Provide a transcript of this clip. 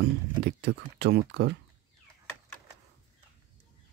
দেখতে খুব চমৎকার।